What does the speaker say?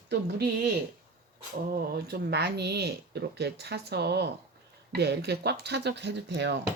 또 물이 좀 많이 이렇게 차서, 네, 이렇게 꽉 차서 해도 돼요.